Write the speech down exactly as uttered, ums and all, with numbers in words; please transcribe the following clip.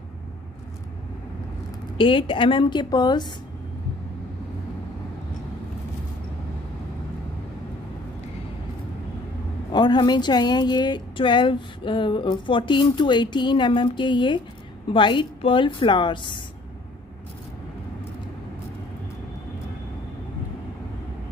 Eight M M के pearls. और हमें चाहिए ये twelve fourteen to eighteen M M के ये white Perl flowers.